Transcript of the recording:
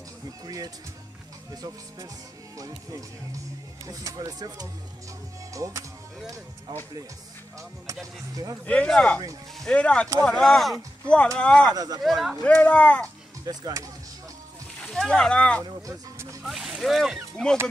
We create a soft space for this thing. This is for the safety of our players. Era, twala, twala, era. Let's go ahead. Twala.